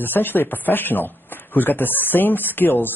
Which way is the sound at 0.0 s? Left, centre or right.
Left.